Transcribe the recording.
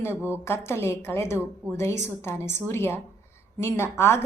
ದಿನವೂ ಕತ್ತಲೆ ಕಳೆದು ಉದಯಿಸುತ್ತಾನೆ ಸೂರ್ಯ. ನಿನ್ನ.